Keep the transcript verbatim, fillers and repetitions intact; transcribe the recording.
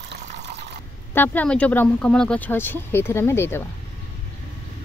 ତାପରେ ଆମେ ଯେଉଁ ବ୍ରହ୍ମକମଳ ଗଛ ଅଛି, ଏଇଥିରେ ଆମେ ଦେଇଦେବା।